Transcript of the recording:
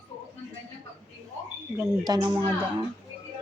Ganda ng mga daan.